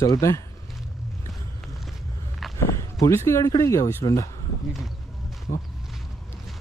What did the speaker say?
चलते हैं। पुलिस की गाड़ी खड़ी है क्या वो स्प्लेंडर?